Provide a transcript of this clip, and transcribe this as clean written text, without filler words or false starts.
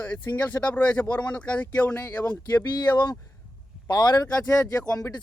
Single set রয়েছে, বর্মনের কাছে কেউ নেই এবং কেবি এবং পাওয়ারের কাছে যে কম্পিটিশন।